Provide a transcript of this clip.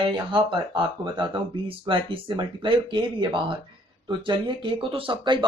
यहाँ पर आपको बताता हूँ, बी स्क्वायर की इससे मल्टीप्लाई और के भी है बाहर, तो चलिए के को तो सबका ही।